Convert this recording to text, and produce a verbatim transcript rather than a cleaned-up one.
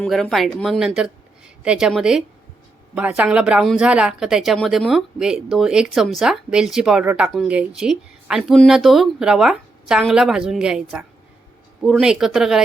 गरम पाणी. मग नंतर त्याच्यामध्ये भा चांगला ब्राऊन झाला का त्याच्यामध्ये मग वे दो एक चमचा वेलची पावडर टाकून घ्यायची आणि पुन्हा तो रवा चांगला भाजून घ्यायचा, पूर्ण एकत्र करायचा.